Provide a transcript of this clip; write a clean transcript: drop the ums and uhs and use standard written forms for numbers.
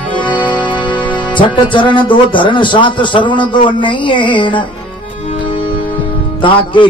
छठ चरण दो धरण सात श्रवण दो नयन, ताके।